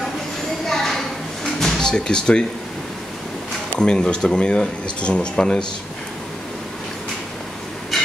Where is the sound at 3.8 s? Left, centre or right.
Centre.